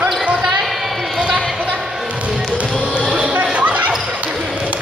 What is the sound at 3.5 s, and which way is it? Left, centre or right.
Basketball bounce, right.